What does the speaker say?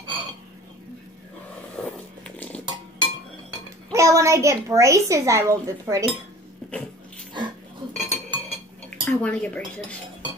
Yeah, when I get braces, I will be pretty. I want to get braces.